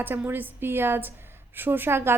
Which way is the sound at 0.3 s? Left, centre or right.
Right.